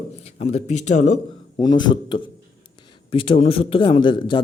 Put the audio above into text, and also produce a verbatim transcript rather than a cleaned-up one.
আমাদের পৃষ্ঠা হলো ঊনসত্তর। পৃষ্ঠা ঊনসত্তরে আমাদের যা।